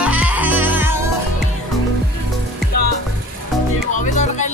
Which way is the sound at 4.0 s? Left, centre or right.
Centre.